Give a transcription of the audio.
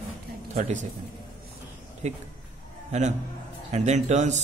30 second, ठीक है ना। And then turns.